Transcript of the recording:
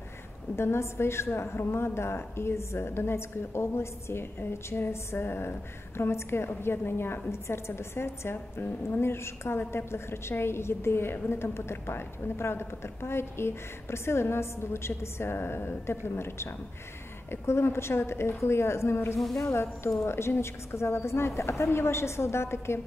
До нас вийшла громада із Донецької області через громадське об'єднання «Від серця до серця». Вони шукали теплих речей, їди, вони там потерпають, вони правда потерпають і просили нас долучитися теплими речами. Коли я з ними розмовляла, то жіночка сказала: ви знаєте, а там є ваші солдатики.